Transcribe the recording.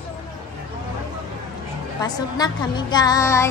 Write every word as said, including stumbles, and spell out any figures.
Pasok na kami, guys.